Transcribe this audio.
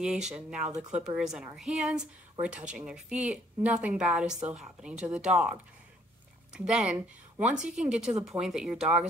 Now the clipper is in our hands, we're touching their feet, nothing bad is still happening to the dog. Then, once you can get to the point that your dog